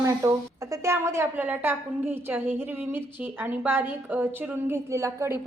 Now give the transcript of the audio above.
Tomato. आता त्यामध्ये आपल्याला टाकून घ्यायची आहे हिरवी मिरची आणि बारीक चिरून घेतलेला कढी.